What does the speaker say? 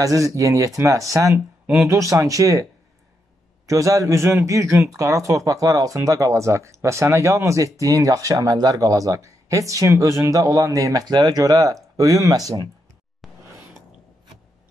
Əziz yeniyetmə, sən unudursan ki, gözəl üzün bir gün qara torpaqlar altında qalacaq və sənə yalnız etdiyin yaxşı əməllər qalacaq. Heç kim özündə olan nemətlərə görə öyünməsin.